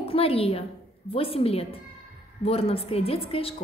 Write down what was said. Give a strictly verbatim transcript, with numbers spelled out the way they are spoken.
Мария, восемь лет. Вороновская детская школа.